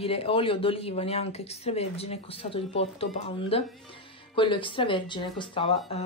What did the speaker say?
Olio d'oliva neanche extravergine è costato tipo 8 pound, quello extravergine costava